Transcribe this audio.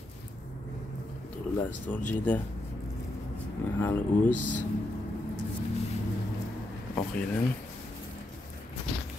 To'ralasi to'rt joyda. Hali o'z oq.